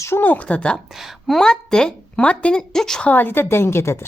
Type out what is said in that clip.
Şu noktada maddenin 3 hali de dengededir.